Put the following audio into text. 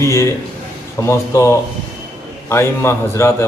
সমস্ত আইম্মা হজরাত।